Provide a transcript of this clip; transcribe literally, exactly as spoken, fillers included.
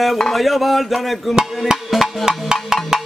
உமையவாள் தனக்கு மகனே.